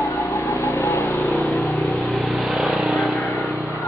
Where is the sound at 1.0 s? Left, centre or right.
Left.